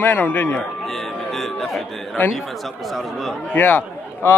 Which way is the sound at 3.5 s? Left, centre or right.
Left.